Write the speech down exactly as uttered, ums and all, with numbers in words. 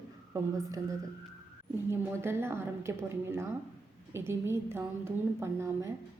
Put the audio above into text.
ரொம்ப சிறந்தது. நீங்கள் முதல்ல ஆரம்பிக்க போகிறீங்கன்னா எதையுமே தாம் தூம்னு பண்ணாமல்.